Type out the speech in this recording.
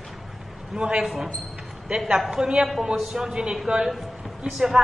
Nous rêvons d'être la première promotion d'une école qui sera